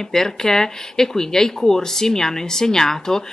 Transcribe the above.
Perché? E quindi ai corsi mi hanno insegnato.